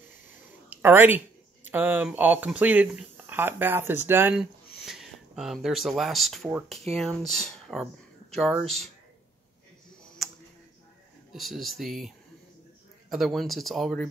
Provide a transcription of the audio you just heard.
Alrighty, all completed. Hot bath is done. There's the last four cans or jars. This is the other ones that's already